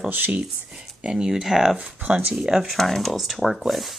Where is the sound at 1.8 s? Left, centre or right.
Right.